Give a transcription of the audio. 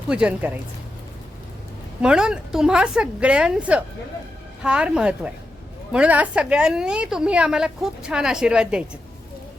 पूजन करायचं. म्हणून तुम्हा सगळ्यांचं फार महत्त्व आहे. म्हणून आज सगळ्यांनी तुम्ही आम्हाला खूप छान आशीर्वाद द्यायचे.